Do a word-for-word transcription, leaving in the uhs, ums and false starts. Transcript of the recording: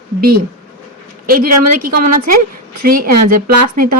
B. এই দুটার মধ্যে কি কমন আছে? থ্রি, যে প্লাস নিতে।